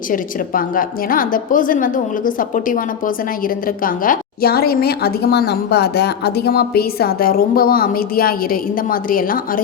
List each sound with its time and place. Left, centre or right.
0.1 s a woman's voice: left